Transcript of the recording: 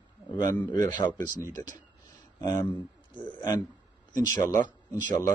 Where help is needed. And inshallah,